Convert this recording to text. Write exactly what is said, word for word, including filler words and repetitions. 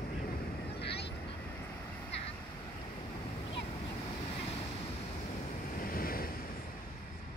我拿了一团。